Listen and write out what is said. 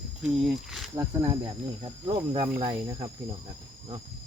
ที่ลักษณะแบบนี้ครับร่มรำไรนะครับพี่น้องครับเนาะ